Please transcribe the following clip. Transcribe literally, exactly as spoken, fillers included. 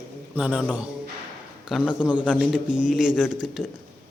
കണ്ടോ, കണ്ണൊക്കെ നോക്ക്, കണ്ണിന്റെ പീലിയൊക്കെ എടുത്തിട്ട്.